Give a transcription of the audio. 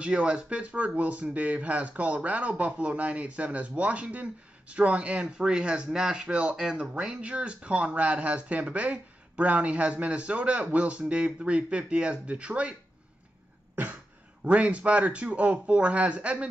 Gio has Pittsburgh. Wilson Dave has Colorado. Buffalo 987 has Washington. Strong and Free has Nashville and the Rangers. Conrad has Tampa Bay. Brownie has Minnesota. Wilson Dave 350 has Detroit. Rain Spider 204 has Edmonton.